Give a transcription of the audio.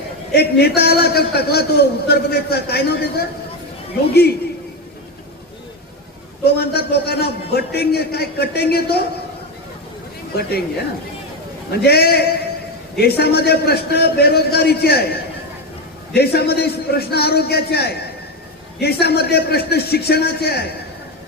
एक नेता आला तर टकला तो उत्तर प्रदेशचा, काय नाव त्याचं, योगी. तो म्हणतात लोकांना बटेंगे काय कटेंगे, तो बटेंगे हा. म्हणजे देशामध्ये प्रश्न बेरोजगारीचे आहे, देशामध्ये प्रश्न आरोग्याचे आहे, देशामध्ये प्रश्न शिक्षणाचे आहे.